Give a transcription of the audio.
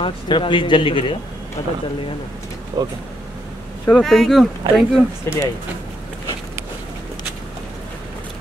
थोड़ा प्लीज़ जल्दी करिए। पता चलेगा ना। ओके। चलो, thank you, thank you. चलिए आइए।